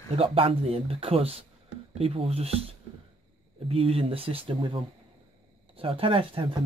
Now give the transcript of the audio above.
They got banned in the end because people were just abusing the system with them. So 10 out of 10 for